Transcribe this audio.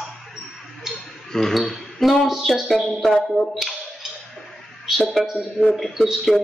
Угу. Но сейчас, скажем так, вот 60% его практически.